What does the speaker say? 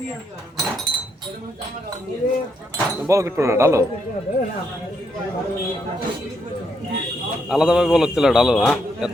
বলো কিটপো না, ডালো আলাদাভাবে বলো তেলে ডালো। হ্যাঁ।